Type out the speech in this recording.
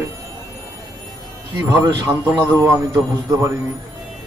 কিভাবে সান্ত্বনা দেবো আমি তো বুঝতে পারিনি।